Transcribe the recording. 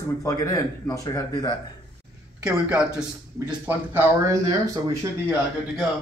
And we plug it in, and I'll show you how to do that. Okay, we just plugged the power in there, so we should be good to go.